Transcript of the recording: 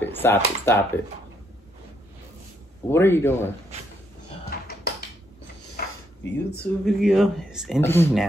Stop it, stop it. What are you doing? The YouTube video is ending now.